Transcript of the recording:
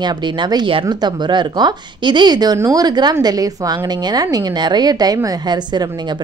அப்படின்னாவே 250 ரூபா இருக்கும். இது 100 கிராம் இந்த லீஃப் வாங்கினீங்கன்னா நீங்கள் நிறைய time hair serum நீங்கள்.